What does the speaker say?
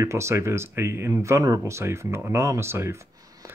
3+ save is a invulnerable save, not an armor save.